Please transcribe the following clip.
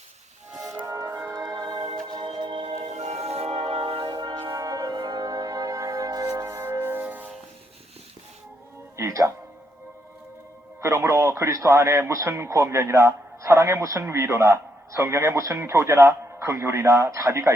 2장. 그러므로 그리스도 안에 무슨 권면이나 사랑의 무슨 위로나 성령의 무슨 교제나 긍휼이나 자비가.